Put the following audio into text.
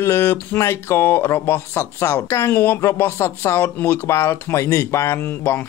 លើផ្នែកករបស់សត្វផ្សោត។ ការងាប់របស់សត្វផ្សោតមួយក្បាលថ្មីនេះបានបង្